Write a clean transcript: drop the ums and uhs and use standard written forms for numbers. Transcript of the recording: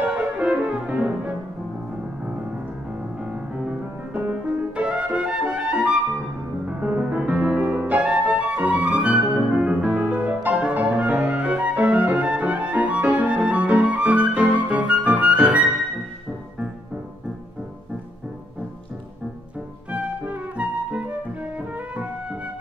(no speech)